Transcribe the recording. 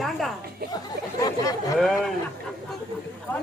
ஏண்டா? ஏய்.